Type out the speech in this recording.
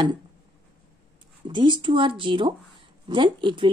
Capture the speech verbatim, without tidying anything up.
These two are zero, then it will.